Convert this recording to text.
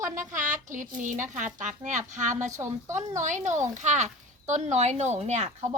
คนนะคะคลิปนี้นะคะตั๊กเนี่ยพามาชมต้นน้อยโหน่งค่ะ ต้นน้อยโหน่งเนี่ยเขา